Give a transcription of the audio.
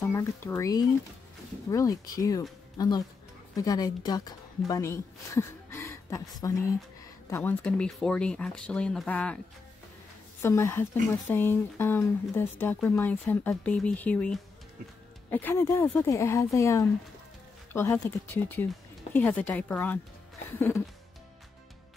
Summer 3. Really cute. And look, we got a duck bunny. That's funny. That one's going to be 40 actually in the back. So my husband was saying this duck reminds him of Baby Huey. It kind of does. Look, it has a, well, it has like a tutu. He has a diaper on.